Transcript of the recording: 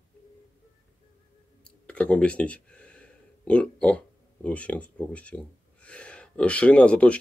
Как вам объяснить? Ну, о, заусенцу пропустил. Ширина заточки.